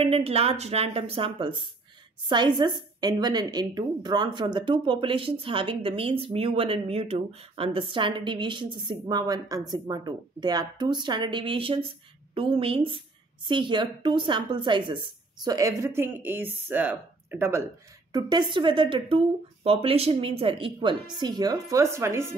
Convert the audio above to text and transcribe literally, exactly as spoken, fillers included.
Independent large random samples. Sizes N one and N two drawn from the two populations having the means mu one and mu two and the standard deviations sigma one and sigma two. They are two standard deviations, two means. See here, two sample sizes. So everything is uh, double. To test whether the two population means are equal, see here, first one is